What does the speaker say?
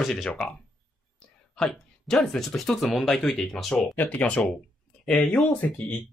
ろしいでしょうか。はい。じゃあですね、ちょっと一つ問題解いていきましょう。やっていきましょう。容積1